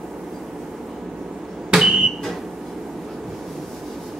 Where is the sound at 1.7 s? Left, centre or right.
Centre.